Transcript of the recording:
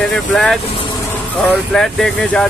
Flat और flat देखने जा।